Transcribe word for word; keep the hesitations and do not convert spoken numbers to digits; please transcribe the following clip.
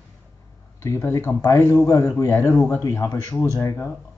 तो ये पहले कंपाइल होगा, अगर कोई एरर होगा तो यहाँ पर शो हो जाएगा।